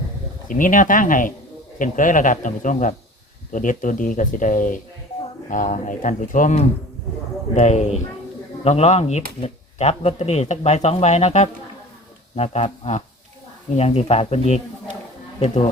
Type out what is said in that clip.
สิมีแนวทางให้เช่นเคยแล้วครับท่านผู้ชมครับ ตัวเด็ดตัวดีก็สิได้ ให้ท่านผู้ชม ได้ ลองหยิบจับลอตเตอรี่สักใบสองใบนะครับ มีอย่างที่ฝากเป็นอีก เป็นตัว